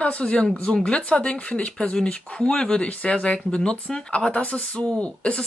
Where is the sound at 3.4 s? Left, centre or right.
Centre.